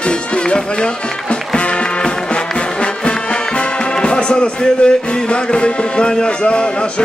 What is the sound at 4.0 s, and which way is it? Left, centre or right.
Speech, left.